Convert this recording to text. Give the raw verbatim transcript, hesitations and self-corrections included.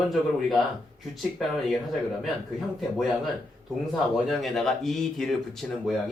기본적으로 우리가 규칙 변화를 얘기를 하자 그러면 그 형태 모양은 동사 원형에다가 ed를 붙이는 모양이.